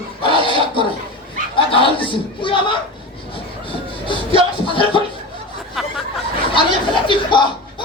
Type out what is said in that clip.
করে দাঁড়ান দিছি। তুই আমার সাথে করি হারিয়ে ফেলেছিস।